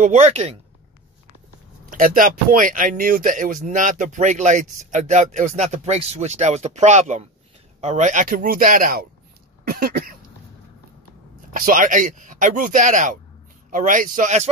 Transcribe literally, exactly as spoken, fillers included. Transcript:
Were working. At that point, I knew that it was not the brake lights, uh, that it was not the brake switch that was the problem. All right, I could rule that out. So I, I, I ruled that out. All right, so as far